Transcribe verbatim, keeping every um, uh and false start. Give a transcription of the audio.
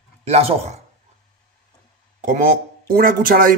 La soja, como una cucharada y